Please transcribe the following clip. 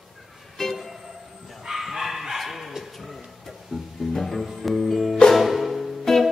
No, 1, 2, 3.